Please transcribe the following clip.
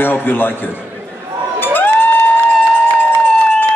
I hope you like it.